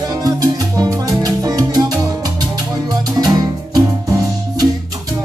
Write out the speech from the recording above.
Así con frenesí, mi amor, como yo a ti. Si tú